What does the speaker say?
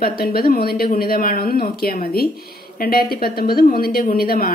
19 3ന്റെ ഗുണിതമാണോ എന്ന് നോക്കിയാൽ മതി. 2019 3ന്റെ ഗുണിതമാണ്.